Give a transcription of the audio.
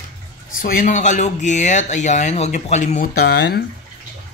So, ayan mga kalugit, ayan, huwag niyo po kalimutan.